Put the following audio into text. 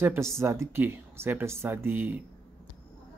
Você vai precisar de quê? Você vai precisar de